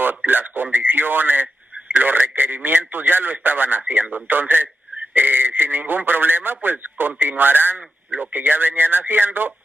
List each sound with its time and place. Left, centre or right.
0.0 s speech: right